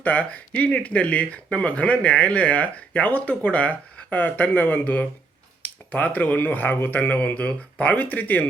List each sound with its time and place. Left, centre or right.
0.0 s speech: left